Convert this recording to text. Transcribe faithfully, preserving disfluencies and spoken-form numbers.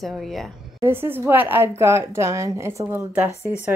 So yeah, this is what I've got done. It's a little dusty, so